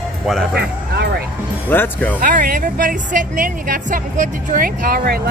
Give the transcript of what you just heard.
Whatever. Okay, all right. Let's go. All right, everybody's sitting in. You got something good to drink? All right.